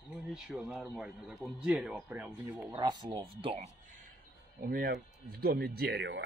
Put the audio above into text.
Ну ничего, нормально. Так он дерево прям в него вросло в дом. У меня в доме дерево.